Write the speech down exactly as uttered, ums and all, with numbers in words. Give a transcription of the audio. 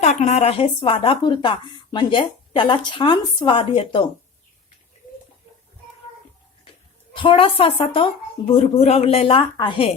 टाकणार आहे स्वादापुरता, म्हणजे त्याला छान स्वाद येतो. थोडासा असा तो भुरभुरवलेला आहे.